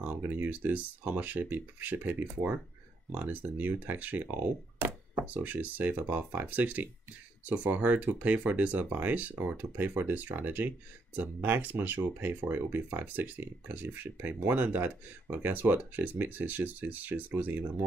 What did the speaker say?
I'm going to use this, how much she paid before, minus the new tax she owe. So she saved about 560. So for her to pay for this advice or to pay for this strategy, the maximum she will pay for it will be 560. Because if she pay more than that, well, guess what? She's losing even more.